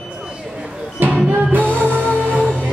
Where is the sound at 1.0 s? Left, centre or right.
Right.